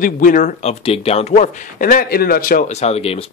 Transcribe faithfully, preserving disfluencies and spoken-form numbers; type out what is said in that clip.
The winner of Dig Down Dwarf. And that, in a nutshell, is how the game is.